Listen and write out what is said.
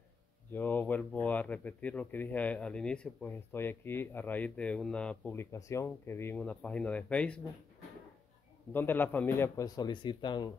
Yo vuelvo a repetir lo que dije al inicio, pues estoy aquí a raíz de una publicación que vi en una página de Facebook, donde la familia pues solicitan